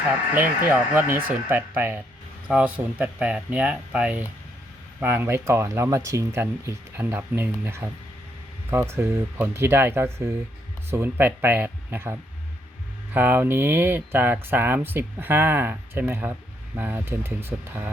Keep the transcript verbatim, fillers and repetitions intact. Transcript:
ครับเลขที่ออกงวดนี้ ศูนย์แปดแปด ก็ ศูนย์แปดแปด เนี้ยไป วางไว้ก่อนแล้วมาชิงกันอีกอันดับหนึ่งนะครับ ก็คือผลที่ได้ก็คือ ศูนย์แปดแปด นะครับ คราวนี้จาก สามสิบห้า ใช่ไหมครับ มาจนถึงสุดท้าย